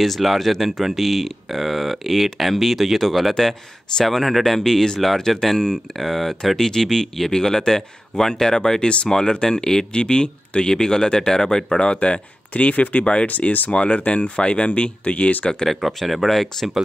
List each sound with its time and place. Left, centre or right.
0.0 s speech: centre; by 13.0 s left
13.0 s speech: left
13.3 s speech: left
13.7 s speech: left
15.6 s speech: centre